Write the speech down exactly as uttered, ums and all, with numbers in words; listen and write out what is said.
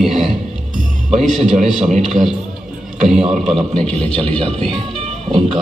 हैं, वहीं से जड़ें समेट कर कहीं और पनपने के लिए चली जाती हैं। उनका।